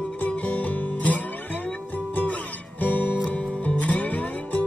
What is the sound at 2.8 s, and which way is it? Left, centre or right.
Music, left.